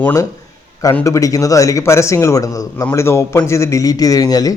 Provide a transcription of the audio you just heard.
കണ്ടുപിടിക്കുന്നത്, അതിലേക്ക് പരസ്യങ്ങൾ വിടുന്നത്. നമ്മളിത് ഓപ്പൺ ചെയ്ത് ഡിലീറ്റ് ചെയ്ത് കഴിഞ്ഞാൽ.